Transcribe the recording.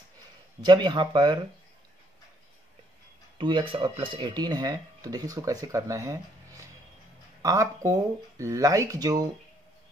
जब यहाँ पर 2x और प्लस 18 है तो देखिए इसको कैसे करना है। आपको लाइक जो।